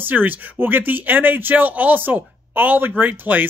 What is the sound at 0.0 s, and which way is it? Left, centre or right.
Speech, right.